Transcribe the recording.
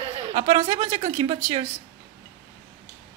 아빠랑 세 번째 건 김밥 cheers.